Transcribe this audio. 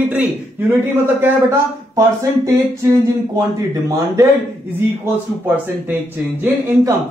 Unitary मतलब क्या है बेटा? Percentage change in quantity demanded is equals to percentage change in income.